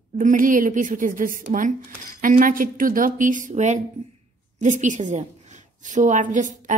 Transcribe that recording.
the middle yellow piece, which is this one, and match it to the piece where this piece is there. So I've